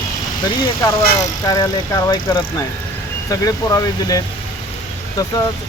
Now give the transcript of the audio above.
तरी हे कार्यालय कारवाई करत नाही. सगळे पुरावे दिलेत. तसंच.